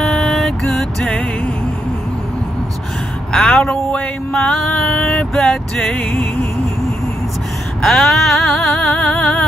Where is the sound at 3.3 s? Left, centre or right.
Centre.